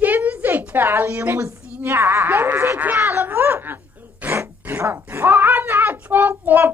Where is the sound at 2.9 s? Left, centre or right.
Right.